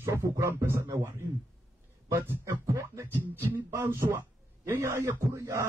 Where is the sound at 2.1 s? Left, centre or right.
Right.